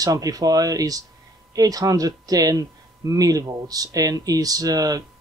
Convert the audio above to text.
Amplifier is 810 millivolts and is